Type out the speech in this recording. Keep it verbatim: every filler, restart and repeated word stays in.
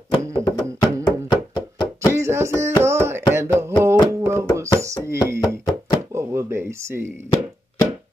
Mm-hmm. Jesus is Lord, and the whole world will see. What will they see?